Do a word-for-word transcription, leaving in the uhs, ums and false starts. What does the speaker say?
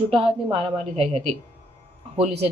છૂટા હાથની મારામારી થઈ હતી. પોલીસે.